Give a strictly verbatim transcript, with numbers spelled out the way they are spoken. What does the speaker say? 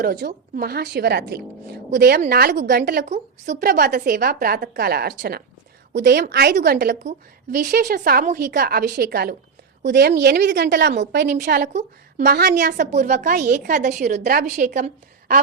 రోజు మహాశివరాత్రి. ఉదయం నాలుగు గంటలకు సుప్రభాత సేవ, ప్రాతకాల అర్చన. ఉదయం ఐదు గంటలకు విశేష సామూహిక అభిషేకాలు. ఉదయం ఎనిమిది గంటల ముప్పై నిమిషాలకు మహాన్యాసపూర్వక ఏకాదశి రుద్రాభిషేకం.